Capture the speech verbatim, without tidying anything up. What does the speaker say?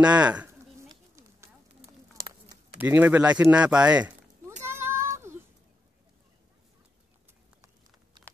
หน้า ดินก็ไม่เป็นไรขึ้นหน้าไป หนูจะลง